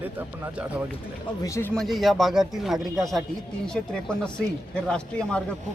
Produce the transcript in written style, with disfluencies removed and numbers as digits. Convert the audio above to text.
आपण आज आढावा घेतला आहे. विशेष म्हणजे या भागातील नागरिकांसाठी 353C हे राष्ट्रीय मार्ग खूप.